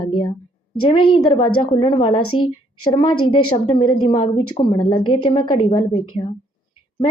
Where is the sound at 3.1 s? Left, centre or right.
Left.